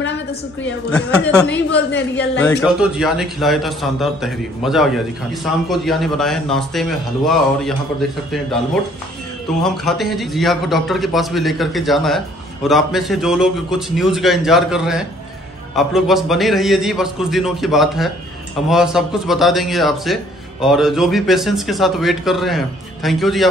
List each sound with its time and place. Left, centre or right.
0.0 s a sound: left
0.8 s a man's voice: centre
9.6 s a man's voice: centre